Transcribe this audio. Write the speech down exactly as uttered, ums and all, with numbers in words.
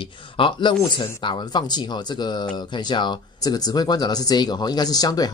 好，任务层打完放弃哈，这个看一下哦，这个指挥官找的是这一个哈，应该是相对好。